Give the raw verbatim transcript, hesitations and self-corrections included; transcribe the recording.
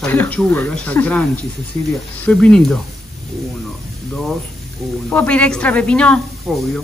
Lechuga, que haya crunchy, Cecilia. Pepinito. Uno, dos, uno. ¿Puedo pedir extra pepino? Obvio.